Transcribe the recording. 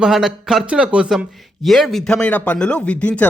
నిర్వహణ ఖర్చుల కోసం ఏ విధమైన పన్నులు విధించరు.